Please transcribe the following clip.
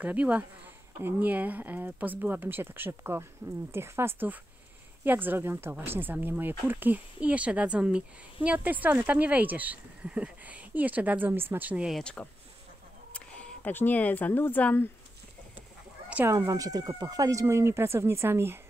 Grabiła, nie pozbyłabym się tak szybko tych chwastów, jak zrobią to właśnie za mnie moje kurki i jeszcze dadzą mi, nie od tej strony, tam nie wejdziesz, i jeszcze dadzą mi smaczne jajeczko. Także nie zanudzam. Chciałam Wam się tylko pochwalić moimi pracownicami.